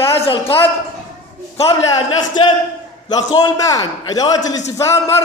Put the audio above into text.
هذا القدر. قبل أن نختم نقول معا أدوات الاستفهام.